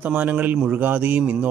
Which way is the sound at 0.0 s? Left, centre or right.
Right.